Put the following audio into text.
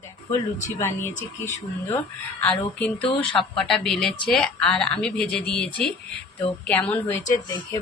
দেখো লুচি বানিয়েছি কি সুন্দর, আর ও কিন্তু সবকটা বেলেছে আর আমি ভেজে দিয়েছি। তো কেমন হয়েছে দেখে।